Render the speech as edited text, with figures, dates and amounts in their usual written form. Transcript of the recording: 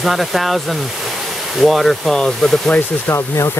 Not 1,000 waterfalls, but the place is called Milka.